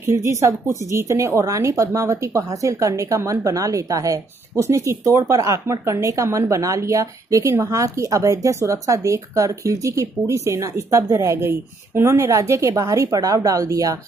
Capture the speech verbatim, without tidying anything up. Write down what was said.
खिलजी सब कुछ जीतने और रानी पद्मावती को हासिल करने का मन बना लेता है। उसने चित्तौड़ पर आक्रमण करने का मन बना लिया, लेकिन वहां की अवैध सुरक्षा देखकर खिलजी की पूरी सेना स्तब्ध रह गई। उन्होंने राज्य के बाहरी पड़ाव डाल दिया।